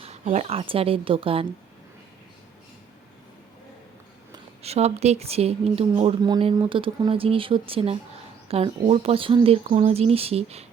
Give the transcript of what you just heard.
আবার আচারের দোকান। সব দেখছে, কিন্তু ওর মনের মতো তো কোনো জিনিস হচ্ছে না, কারণ ওর পছন্দের কোনো জিনিসই।